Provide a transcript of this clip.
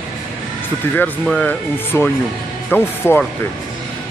Se tu tiveres um sonho tão forte.